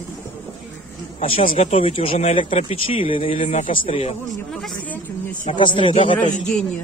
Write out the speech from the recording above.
А сейчас готовите уже на электропечи или на костре? На костре. На костре, да, готовите? Рождения.